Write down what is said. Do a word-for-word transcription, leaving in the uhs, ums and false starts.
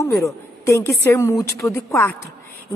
Número tem que ser múltiplo de quatro.